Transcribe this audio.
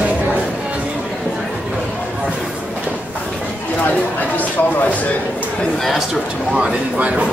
You know, I just told her, I said, I asked her tomorrow, I didn't invite her.